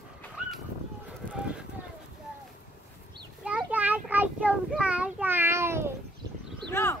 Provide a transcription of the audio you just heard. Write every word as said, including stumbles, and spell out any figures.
No.